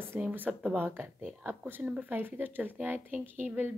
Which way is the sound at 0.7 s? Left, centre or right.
Right.